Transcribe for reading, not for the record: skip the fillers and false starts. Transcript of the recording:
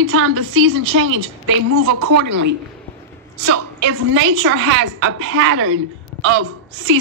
Time the season change, they move accordingly. So if nature has a pattern of season.